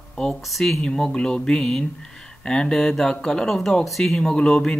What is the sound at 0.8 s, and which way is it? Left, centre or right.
Speech, centre.